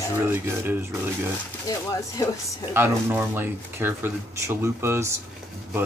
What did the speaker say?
Really good. It is really good. It was so good. I don't normally care for the chalupas, but